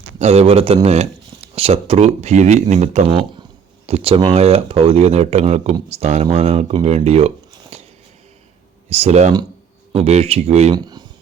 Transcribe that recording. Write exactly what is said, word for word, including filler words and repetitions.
അതേപോലെ തന്നെ ശത്രു ഭീതി നിമിത്തമോ തുച്ഛമായ ഭൗതിക നേട്ടങ്ങൾക്കും സ്ഥാനമാനങ്ങൾക്കും വേണ്ടിയോ ഇസ്ലാം ഉപേക്ഷിക്കുകയും.